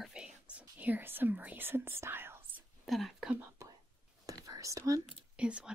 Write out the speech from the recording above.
Faves. Here are some recent styles that I've come up with. The first one is what